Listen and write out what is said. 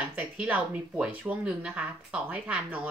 หลังจากที่เรามีป่วยช่วงนึงนะคะ ต่อให้ทานน้อย